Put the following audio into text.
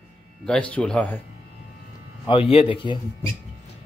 Gas चूल्हा है। और ये देखिए।